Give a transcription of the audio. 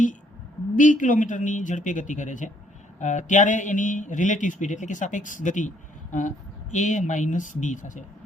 બી કિલોમીટરની ઝડપે ગતિ કરે છે, ત્યારે એની રિલેટિવ સ્પીડ એટલે કે સાપેક્ષ ગતિ એ માઇનસ બી થશે.